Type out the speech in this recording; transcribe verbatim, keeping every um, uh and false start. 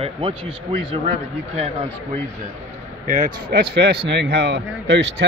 Once you squeeze a rivet, you can't unsqueeze it. Yeah, it's, that's fascinating how those